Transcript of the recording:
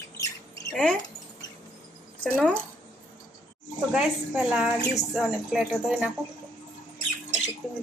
હે ચલો. તો ગાઈસ, પહેલાં ડીશ અને પ્લેટ ધોઈ નાખો, પછી.